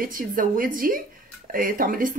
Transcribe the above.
تزودي تعملي.